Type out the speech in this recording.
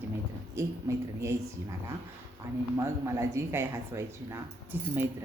मैत्रीण, एक मैत्रीण यायची मला आणि मग मला जी काही हसवायची ना तीच मैत्रीण.